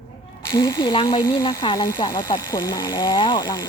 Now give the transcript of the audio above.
มีวิธีล้างใบมีดนะคะ หลังจากเราตัดขนมาแล้วหลัง